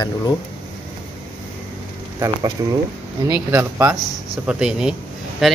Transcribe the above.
Dulu. Kita lepas dulu. Ini kita lepas seperti ini. Dan